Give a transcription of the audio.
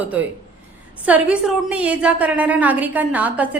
होतोय. सर्व्हिस रोडने ये जा करणाऱ्या नागरिकांना कचरे.